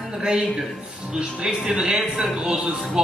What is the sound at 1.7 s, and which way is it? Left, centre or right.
Speech, centre.